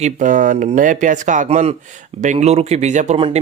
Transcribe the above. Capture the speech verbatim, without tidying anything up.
नया प्याज का आगमन बेंगलुरु की बीजापुर मंडी।